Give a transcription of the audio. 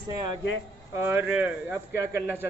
हैं आगे और आप क्या करना चाहते?